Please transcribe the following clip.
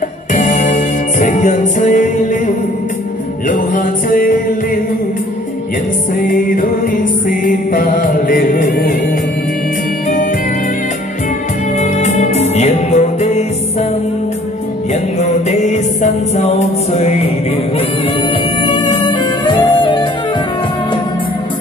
夕阳醉了，落霞醉了，人世都已是罢了。因我的心，因我的心就醉了。